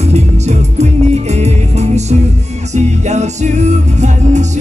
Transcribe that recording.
庆祝几年的丰收，只要手牵手。